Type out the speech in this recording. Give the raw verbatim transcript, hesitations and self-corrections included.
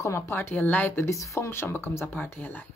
a part of your life. The dysfunction becomes a part of your life.